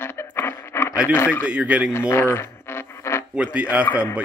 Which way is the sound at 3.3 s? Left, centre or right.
Centre.